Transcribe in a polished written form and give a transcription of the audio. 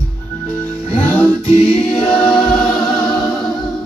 Rauti au.